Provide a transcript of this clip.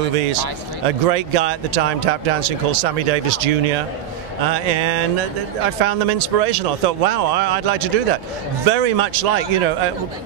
Movies, a great guy at the time, tap dancing, called Sammy Davis Jr. And I found them inspirational. I thought, wow, I'd like to do that. Very much like, you know,